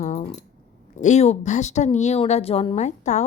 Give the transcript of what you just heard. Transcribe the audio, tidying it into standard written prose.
এই অভ্যাসটা নিয়ে ওরা জন্মায়। তাও।